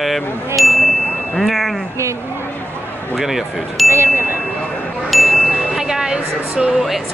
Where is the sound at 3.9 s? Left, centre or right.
Right.